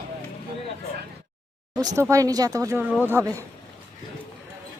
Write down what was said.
বুঝতেও পারিনি যে এত জোর রোদ হবে।